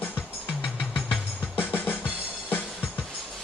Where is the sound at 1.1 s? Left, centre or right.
Left.